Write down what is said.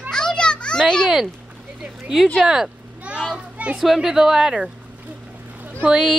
Megan, you jump. No. And swim to the ladder. Please.